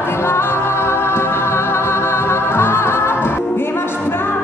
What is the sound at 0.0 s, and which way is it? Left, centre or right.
Music, left.